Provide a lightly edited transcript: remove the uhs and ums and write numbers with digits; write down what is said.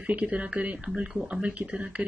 की तरह करें, अमल को अमल की तरह करें।